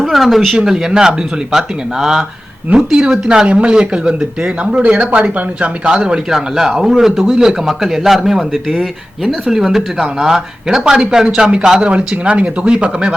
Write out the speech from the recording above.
நடந்த விஷயங்கள் என்ன அப்படின்னு சொல்லி பார்த்தீங்கன்னா, 124 எம்எல்ஏக்கள் வந்துட்டு நம்மளோட எடப்பாடி பழனிசாமிக்கு ஆதரவு அளிக்கிறாங்கல்ல, அவங்களோட தொகுதியில் இருக்க மக்கள் எல்லாருமே வந்துட்டு என்ன சொல்லி வந்துட்டு இருக்காங்கன்னா, எடப்பாடி பழனிசாமிக்கு ஆதரவு அளிச்சிங்கன்னா நீங்க தொகுதி பக்கமே